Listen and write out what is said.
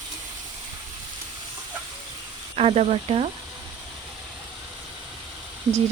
আদা বাটা, জিরে।